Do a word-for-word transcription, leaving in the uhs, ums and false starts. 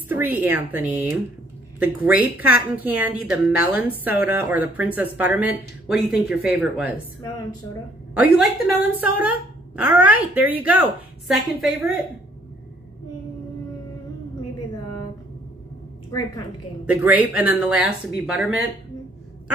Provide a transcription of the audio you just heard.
Three, Anthony. The grape cotton candy, the melon soda, or the Princess Buttermint. What do you think your favorite was? Melon soda. Oh, you like the melon soda? All right, there you go. Second favorite? Mm, maybe the grape cotton candy. The grape, and then the last would be buttermint? Mm-hmm.